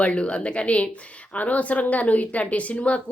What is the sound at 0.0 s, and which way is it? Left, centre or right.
Speech, left.